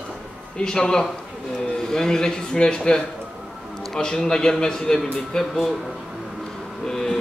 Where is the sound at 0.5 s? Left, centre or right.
Centre.